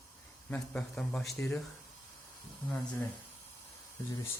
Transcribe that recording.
Mətbəxdən başlayırıq. Bu mənzilin, üzr istəyirəm.